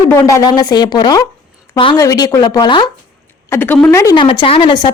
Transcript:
போண்டா தாங்க செய்ய போகிறோம். வாங்க வீடியோக்குள்ளே போகலாம். அதுக்கு முன்னாடி நம்ம சேனலை